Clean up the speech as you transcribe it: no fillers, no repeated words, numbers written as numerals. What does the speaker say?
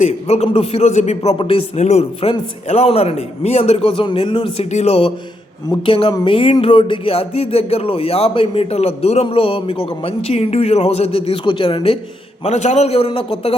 Welcome to Firoz AB Properties, Nellore. Friends, ఎలా ఉన్నారండి? మీ అందరి కోసం నెల్లూరు సిటీలో ముఖ్యంగా మెయిన్ రోడ్డుకి అతి దగ్గరలో 50 మీటర్ల దూరంలో మీకు ఒక మంచి ఇండివిజువల్ హౌస్ అయితే తీసుకొచ్చారండి. మన ఛానల్కి ఎవరైనా కొత్తగా